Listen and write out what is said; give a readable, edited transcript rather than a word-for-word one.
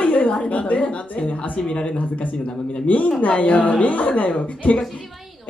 ういうあれなんだろうね。なんで？足見られるの恥ずかしいのであんまみんな見んなよ、見んなよ。怪我。お尻はいいの？